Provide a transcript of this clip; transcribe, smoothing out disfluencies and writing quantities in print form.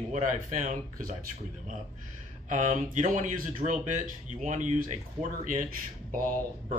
What I found, because I've screwed them up, you don't want to use a drill bit. You want to use a 1/4 inch ball burr.